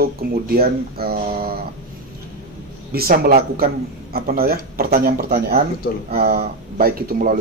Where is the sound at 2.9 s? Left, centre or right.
Right.